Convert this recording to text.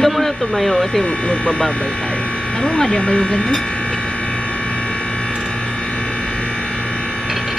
Huwag ka muna tumayo kasi magbababay tayo. Ano nga diyan bayugan mo?